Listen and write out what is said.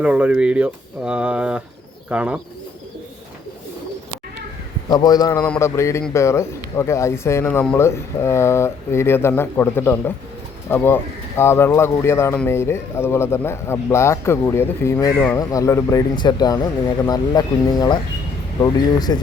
ഉള്ളൊരു വീഡിയോ കാണാം. അപ്പോൾ ഇതാണ് നമ്മുടെ breeding pair. Okay, ഐസൈന് നമ്മൾ വീഡിയോ തന്നെ കൊടുത്തിട്ടുണ്ട്. അപ്പോൾ ആ വെള്ള കൂടിയതാണ് മെയിൽ, അതുപോലെ തന്നെ ആ ബ്ലാക്ക് കൂടിയത് ഫീമെയിലുമാണ്. നല്ലൊരു ബ്രീഡിങ് സെറ്റാണ്. നിങ്ങൾക്ക് നല്ല കുഞ്ഞുങ്ങളെ പ്രൊഡ്യൂസ്.